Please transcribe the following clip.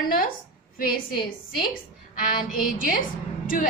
Corners, faces 6 and edges 12.